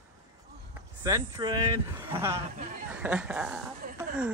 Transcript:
Sand Train!